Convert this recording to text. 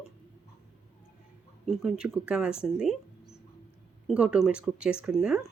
ఇంకొంచెం కుక్ అవ్వాల్సింది. ఇంకో 2 మినిట్స్ కుక్ చేసుకుందాం.